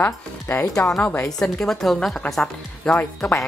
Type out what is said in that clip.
Đó, để cho nó vệ sinh cái vết thương đó thật là sạch. Rồi các bạn.